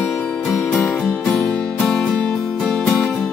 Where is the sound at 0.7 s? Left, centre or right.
Left.